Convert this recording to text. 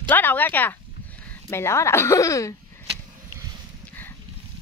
Ló đầu ra kìa. Mày ló đầu.